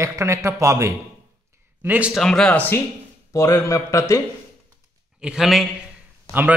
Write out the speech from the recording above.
একটা না একটা পাবে। নেক্সট আমরা আসি পরের ম্যাপটাতে। এখানে আমরা